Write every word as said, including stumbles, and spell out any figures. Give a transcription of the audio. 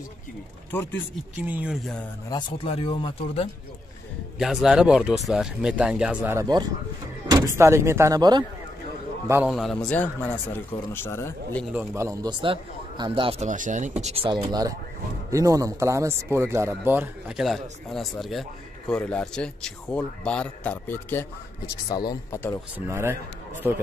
to'rt yuz ikki ming yurgan. Расход lari yo'q motorda. Gazlari bor do'stlar, metan gazlari bor. Yuztalik metani bor. Balonlarimiz ham mana sizlarga ko'rinishlari, Linglong balon do'stlar, hamda avtomashinaning ichki salonlari. Linoleum qilamiz, poliklari bor. Akalar, mana sizlarga ko'ringlarchi, chexol, bar, torpedka, ichki salon, potolok qismlari, stoyka.